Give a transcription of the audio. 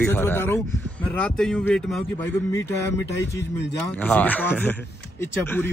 सच बता रहा हूँ, मैं रात यूं वेट में हूँ कि भाई को मीठा मिठाई चीज मिल जा किसी के पास, इच्छा पूरी।